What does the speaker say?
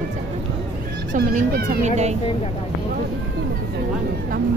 So malingkod sa miday.